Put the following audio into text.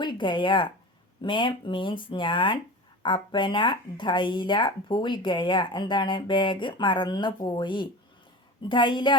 Gaya. May means ഞാൻ, അപ്പന ധൈല ഭൂൽ ഗയ എന്താണ്? Bag മറന്നുപോയി. ധൈല.